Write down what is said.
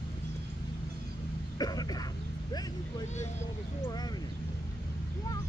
Ben, you played baseball before, haven't you? Yeah.